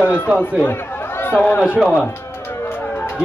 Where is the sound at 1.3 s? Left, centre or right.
Left.